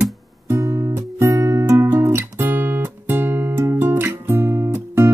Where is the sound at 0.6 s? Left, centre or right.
Right.